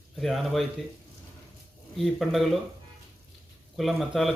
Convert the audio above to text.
అది ఆనవాయితీ. ఈ పండుగలో కుల మతాలకు.